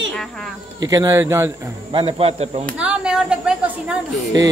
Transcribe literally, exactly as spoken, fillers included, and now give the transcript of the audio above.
Ajá. Y que no, no, van después te pregunto. No, mejor después cocinando. Sí.